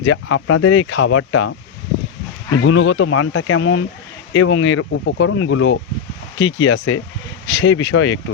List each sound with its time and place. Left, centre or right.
0.0 s speech: left
2.6 s speech: left